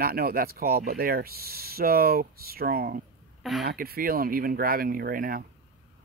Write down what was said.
Not know what that's called, but they are so strong. I mean, I could feel them even grabbing me right now.